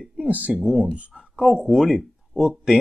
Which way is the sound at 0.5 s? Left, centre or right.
Centre.